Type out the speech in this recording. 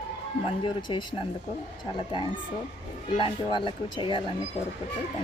మంజూరు చేసినందుకు చాలా thanks. ఇలాంటి వాళ్ళకు చేయాలని కోరుకుంటూ.